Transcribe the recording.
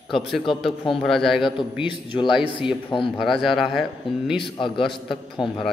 कब से कब तक फॉर्म भरा जाएगा? तो 20 जुलाई से ये फॉर्म भरा जा रहा है, 19 अगस्त तक फॉर्म भरा।